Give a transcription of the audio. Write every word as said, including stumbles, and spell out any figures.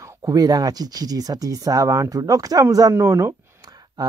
Kubeera nga kikitiisatiisa abantu. Dokita Muzanno ono.